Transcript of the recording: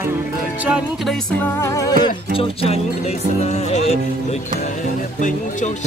ទៅចាញ់ក្តីស្នេហ៍ចុះចាញ់ក្តីស្នេហ៍ដូចខែពេញចុះ។